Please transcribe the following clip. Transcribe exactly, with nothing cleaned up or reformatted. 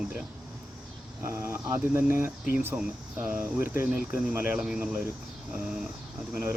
മുദ്ര. ആദ്യം തന്നെ തീം സോങ് ഉയർത്തെഴുന്നേൽക്കുക നീ മലയാളമേ എന്നുള്ളൊരു അതിമനോഹര.